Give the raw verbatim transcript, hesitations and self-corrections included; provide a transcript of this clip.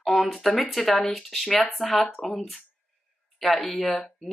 Und damit sie da nicht Schmerzen hat und ja, ihr